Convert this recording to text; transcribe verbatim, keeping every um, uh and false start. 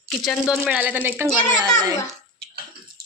Kitchen दोन मिळाले त्यांना एक कंगवा मिळालाय.